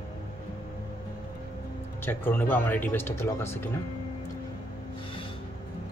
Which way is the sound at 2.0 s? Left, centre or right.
Centre.